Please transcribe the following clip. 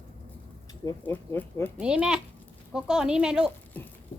โอ๊ยโอ๊ยโอ๊ยโอ๊ย นี่แม่โกโก้นี่แม่ลูก